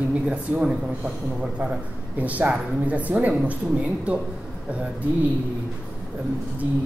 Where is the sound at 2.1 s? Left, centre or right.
Right.